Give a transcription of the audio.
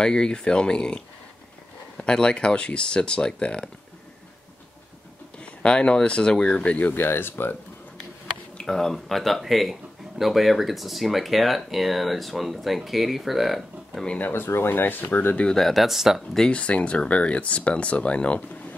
Why are you filming me? I like how she sits like that. I know this is a weird video, guys, but I thought, hey, nobody ever gets to see my cat, and I just wanted to thank Katie for that. I mean, that was really nice of her to do that. That stuff, these things are very expensive, I know.